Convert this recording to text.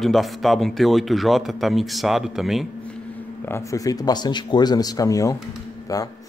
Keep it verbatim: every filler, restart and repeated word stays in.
Da Futaba um T oito J, tá mixado também, tá? Foi feito bastante coisa nesse caminhão, tá?